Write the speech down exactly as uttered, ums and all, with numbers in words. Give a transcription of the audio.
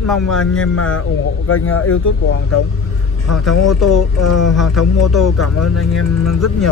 Mong anh em ủng hộ kênh YouTube của Hoàng Thống, Hoàng Thống ô tô, uh, Hoàng Thống Mô Tô. Cảm ơn anh em rất nhiều.